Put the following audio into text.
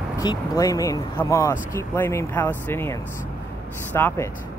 Keep blaming Hamas. Keep blaming Palestinians. Stop it.